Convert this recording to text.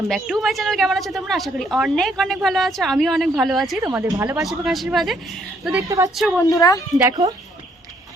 Back to my channel. কেমন আছো তোমরা? আশা করি অনেক অনেক ভালো আছো। আমিও অনেক ভালো আছি তোমাদের ভালোবাসা এবং আশীর্বাদে। তো দেখতে পাচ্ছ বন্ধুরা, দেখো।